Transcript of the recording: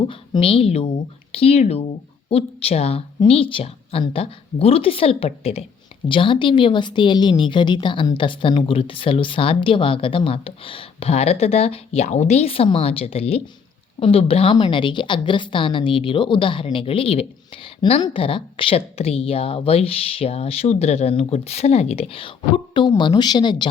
ಮೇಲು, ಕೀಳು, ಉಚ್ಚ, ನೀಚ ಅಂತ ಗುರುತಿಸಲ್ಪಟ್ಟಿದೆ. ಜಾತಿ ವ್ಯವಸ್ಥೆಯಲ್ಲಿ ನಿಗದಿತ ಅಂತಸ್ತನ್ನು ಗುರುತಿಸಲು ಸಾಧ್ಯವಾಗದ ಮಾತು. ಭಾರತದ ಯಾವುದೇ ಸಮಾಜದಲ್ಲಿ ಒಂದು ಬ್ರಾಹ್ಮಣರಿಗೆ ಅಗ್ರಸ್ಥಾನ ನೀಡಿರೋ ಉದಾಹರಣೆಗಳು ಇವೆ. ನಂತರ ಕ್ಷತ್ರಿಯ, ವೈಶ್ಯ, ಶೂದ್ರರನ್ನು ಗುರುತಿಸಲಾಗಿದೆ. ಹುಟ್ಟು ಮನುಷ್ಯನ.